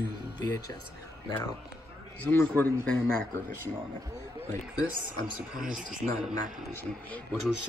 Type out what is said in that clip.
VHS. Now, some recordings may have Macrovision on it. Like this, I'm surprised it's not a Macrovision, which will show.